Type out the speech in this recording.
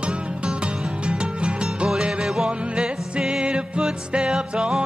But every one less set of footsteps on.